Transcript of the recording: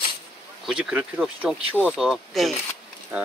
굳이 그럴 필요 없이 좀 키워서 네. 좀,